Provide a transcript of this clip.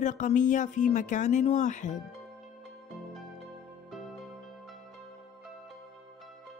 الرقمية في مكان واحد.